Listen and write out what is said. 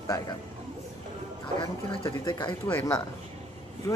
Kan. Kalian kira jadi TKI itu enak? Itu.